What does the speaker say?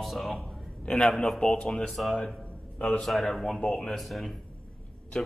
So didn't have enough bolts on this side. The other side had one bolt missing. Took